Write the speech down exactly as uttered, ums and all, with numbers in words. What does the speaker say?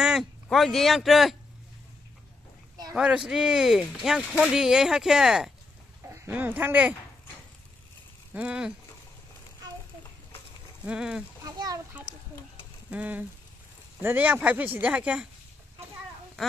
Koi di yang tui. Koi rosri yang khondi ye hakhe. Hmm thang de. Hmm. Hmm. Hmm. Dari yang phai phi si de hakhe.